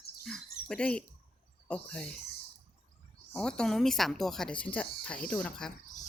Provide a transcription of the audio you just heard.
ไม่ได้ โอเค อ๋อ ตรงนู้นมีสามตัวค่ะ เดี๋ยวฉันจะถ่ายให้ดูนะคะ